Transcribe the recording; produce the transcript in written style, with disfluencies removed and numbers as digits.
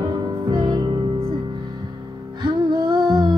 Face. I'm